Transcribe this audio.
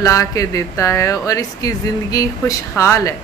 ला के देता है और इसकी ज़िंदगी खुशहाल है।